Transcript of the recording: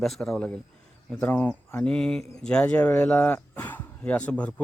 अभ्यास करावा लागेल मित्रांनो. आणि ज्या ज्या वेळेला हे असं भरपूर.